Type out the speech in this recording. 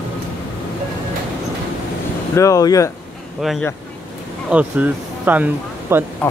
6月，我看一下，23分啊。